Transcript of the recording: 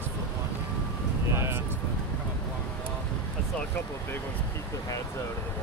Foot one, 5, 6 foot come up along the wall. I saw a couple of big ones peek their heads out of the